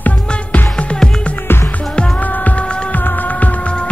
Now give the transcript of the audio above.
Some might think I'm crazy, but I.